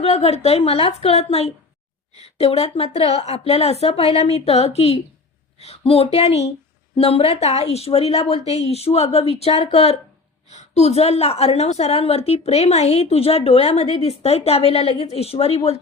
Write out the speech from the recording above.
सगळं घडतंय मलाच कळत नाही. तेवढ्यात मात्र आपल्याला असं पाहायला मिळतं की मोठ्यानी नम्रता ईश्वरीला बोलते, ईशू अगं विचार कर, तुझं अर्णव सरांवरती प्रेम आहे, तुझ्या डोळ्यामध्ये दिसतंय. त्यावेळेला लगेच ईश्वरी बोलते.